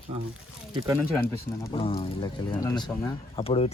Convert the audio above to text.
ఇక్కడ నుంచి కనిపిస్తుంది అప్పుడు. ఇళ్ళకెళ్ళి మల్లన్న స్వామి. అప్పుడు.